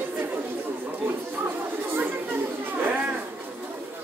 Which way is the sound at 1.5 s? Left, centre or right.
Right.